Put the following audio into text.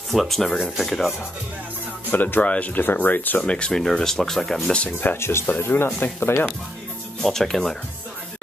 Flip's never going to pick it up. But it dries at different rates, so it makes me nervous. Looks like I'm missing patches, but I do not think that I am. I'll check in later.